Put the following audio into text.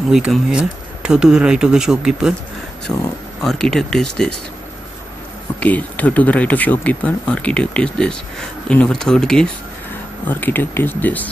We come here, third to the right of the shopkeeper, so architect is this. Okay, third to the right of shopkeeper, architect is this. In our third case, architect is this.